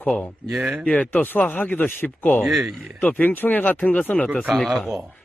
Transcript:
예. 예, 또 수확하기도 쉽고, 예, 예. 또 병충해 같은 것은 어떻습니까? 강하고.